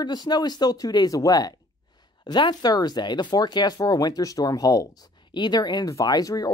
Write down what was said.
The snow is still 2 days away. That Thursday, the forecast for a winter storm holds, either an advisory.